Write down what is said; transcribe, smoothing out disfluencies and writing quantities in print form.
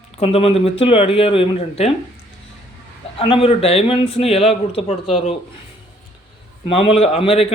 కొంతమంది మిత్రులు అడిగారు ఏమిటంటే, అన్న మీరు డైమండ్స్ని ఎలా గుర్తుపడతారు? మామూలుగా అమెరికన్.